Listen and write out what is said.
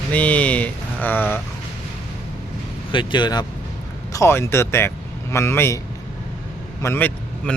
นี่ เคยเจอนะครับ ท่ออินเตอร์แตกมันไม่